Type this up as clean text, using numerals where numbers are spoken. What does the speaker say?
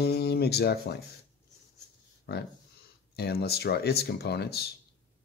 Exact length, right? And let's draw its components.